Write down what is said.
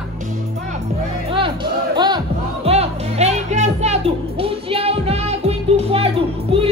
É engraçado, um dia eu não aguento o fardo. Por